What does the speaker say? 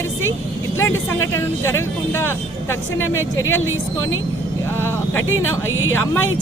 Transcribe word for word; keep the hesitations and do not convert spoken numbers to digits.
ఇట్లాంటి సంఘటనలు జరగకుండా తక్షణమే చర్యలు తీసుకొని ఆ, కఠిన ఈ అమ్మాయి.